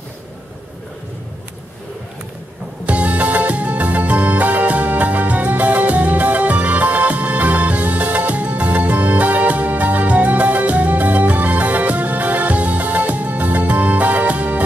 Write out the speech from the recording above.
(no speech)